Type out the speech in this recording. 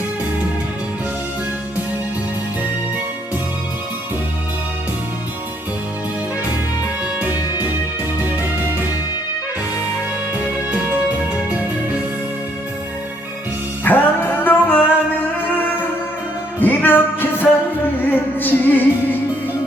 한동안은 이렇게 살겠지.